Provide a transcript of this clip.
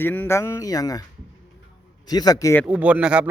สินธุ์ทั้งอีหยังอะ ศรีสะเกษอุบลนะครับ